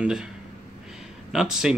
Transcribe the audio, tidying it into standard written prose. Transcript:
Not to say